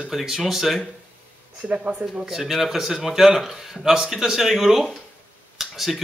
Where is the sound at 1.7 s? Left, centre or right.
Right.